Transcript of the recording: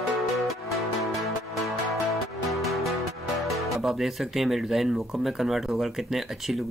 अब आप देख सकते हैं मेरे डिज़ाइन मॉकअप में कन्वर्ट होकर कितने अच्छी लुक।